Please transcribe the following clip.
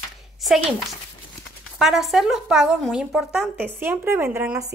Seguimos. Para hacer los pagos, muy importante, siempre vendrán así.